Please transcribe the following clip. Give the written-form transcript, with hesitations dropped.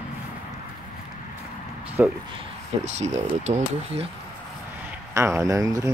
So, let's see the little doggo here. And I'm gonna